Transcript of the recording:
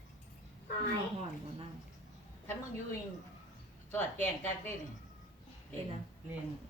มันบ่ฮ้อนบ่นั่ง ถ้ามึงอยู่สอดแจ้งกักได้นี่ เป็นหยัง เล่น